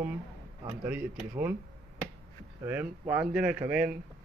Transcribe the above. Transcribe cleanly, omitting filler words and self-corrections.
عن طريق التليفون. تمام. وعندنا كمان.